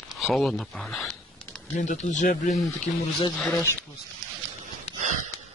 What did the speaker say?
Холодно, певно. Блін, та тут вже, блін, такий морозець береш просто.